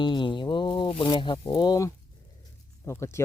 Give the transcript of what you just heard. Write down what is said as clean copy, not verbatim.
โอ้เบิ่งเนี่ยครับผม ดอกกระเจียว